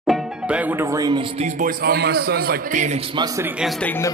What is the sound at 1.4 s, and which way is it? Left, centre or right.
Music, right.